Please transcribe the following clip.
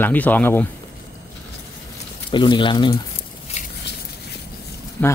หลังที่สองครับผม ไปลุ้นอีกหลังหนึ่ง มา